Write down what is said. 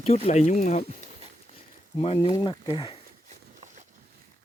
จุดไหลยุงนะครับ มันยุงนักแก